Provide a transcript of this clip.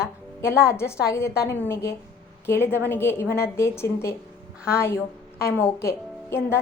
ಎಲ್ಲ ಅಡ್ಜಸ್ಟ್ ಆಗಿದೆ ತಾನೆ ನಿನಗೆ? ಕೇಳಿದವನಿಗೆ ಇವನದ್ದೇ ಚಿಂತೆ. ಹಾಂ ಅಯ್ಯು, I am okay ಎಂದ.